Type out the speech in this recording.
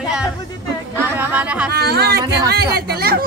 Ya te pusiste. Ah, mi mamá no es así. Ahora que vaya el teléfono.